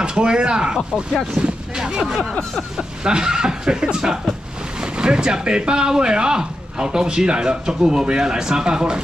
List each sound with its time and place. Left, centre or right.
0.0 s speech: right
1.8 s speech: centre